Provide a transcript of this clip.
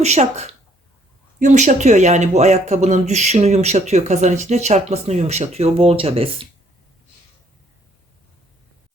Yumuşak. Yumuşatıyor yani bu ayakkabının düşüşünü yumuşatıyor, kazan içinde çarpmasını yumuşatıyor bolca bez.